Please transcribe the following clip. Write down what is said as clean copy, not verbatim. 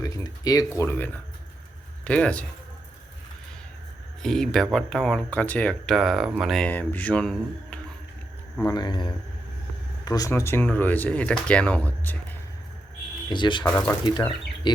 কিন্তু এ করবে না, ঠিক আছে? এই ব্যাপারটা আমার কাছে একটা মানে ভীষণ মানে প্রশ্নচিহ্ন রয়েছে, এটা কেন হচ্ছে? এই যে সাদা পাখিটা।